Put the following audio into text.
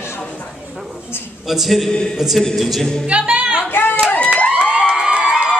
Let's hit it. Let's hit it, DJ. Go back! Okay.